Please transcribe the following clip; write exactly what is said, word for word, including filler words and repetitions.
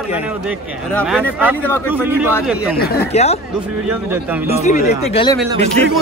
मैंने वो देख के आया। मैं पहली दफा कोई फनी बात की है। क्या? दूसरी वीडियो भी देखता हूँ। दूसरी भी देखते, गले मिलना।